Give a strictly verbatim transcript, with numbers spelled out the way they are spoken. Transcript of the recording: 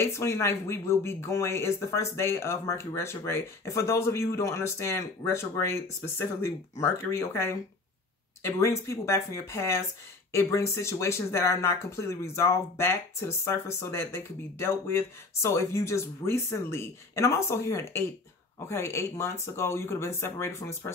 May twenty-ninth, we will be going. It's the first day of Mercury retrograde. And for those of you who don't understand retrograde, specifically Mercury, okay, it brings people back from your past. It brings situations that are not completely resolved back to the surface so that they could be dealt with. So if you just recently, and I'm also hearing eight, okay, eight months ago, you could have been separated from this person.